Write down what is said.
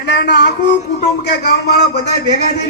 એટલે એના આખું કુટુંબ કે ગામવાળા બધા ભેગા થઈને.